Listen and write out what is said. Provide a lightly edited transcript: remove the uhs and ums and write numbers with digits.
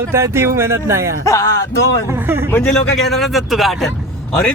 ती म्हणत नाही हा. हा, तो म्हणजे लोक घेणारच तुका आट्यात. अरे.